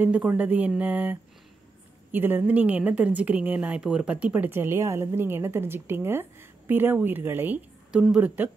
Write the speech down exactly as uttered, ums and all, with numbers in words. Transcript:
தெரிந்து கொண்டது என்ன? இதிலிருந்து நீங்கள் என்ன தெரிஞ்சுக்கிறீங்க? நான் இப்போ ஒரு பத்தி படித்தேன் இல்லையா, அதுலேருந்து நீங்கள் என்ன தெரிஞ்சுக்கிட்டீங்க? பிற உயிர்களை துன்புறுத்த.